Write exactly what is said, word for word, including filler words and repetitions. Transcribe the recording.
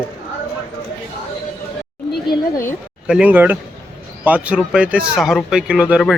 कलिंगड पाच रुपये ते सहा रुपये किलो दर भेट.